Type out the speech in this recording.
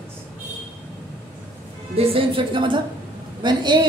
The same sex का मतलब when A.